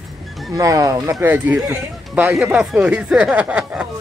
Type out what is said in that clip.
Não, não acredito. Bahia foi.